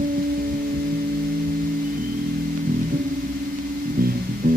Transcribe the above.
(no speech)